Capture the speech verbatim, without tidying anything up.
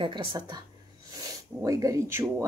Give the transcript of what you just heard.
Какая красота. Ой, горячо.